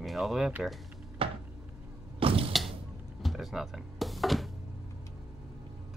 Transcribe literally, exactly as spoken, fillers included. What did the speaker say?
Me all the way up here. There's nothing.